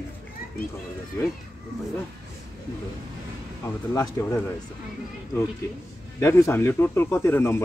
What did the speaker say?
पनि कभर गरिदियो है। भयो, अब त लास्ट एउटै रहेछ। Okay, that means हामीले टोटल कतिवटा नम्बर।